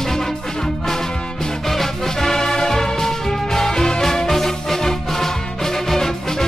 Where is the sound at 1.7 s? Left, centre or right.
Centre.